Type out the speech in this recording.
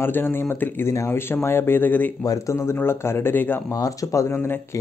നിയമത്തിൽ ഇതിനാവശ്യമായ ഭേദഗതി വരുത്തുന്നതിനുള്ള കരട് രേഖ മാർച്ച് 11-ന്.